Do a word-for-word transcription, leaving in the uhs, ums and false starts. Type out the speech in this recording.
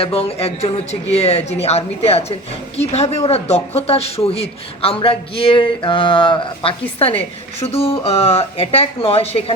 এবং একজন হচ্ছে গিয়ে যিনি আর্মিতে আছেন, কিভাবে ওরা দক্ষতার সহিত আমরা গিয়ে পাকিস্তানে শুধু অ্যাটাক নয়, সেখানে।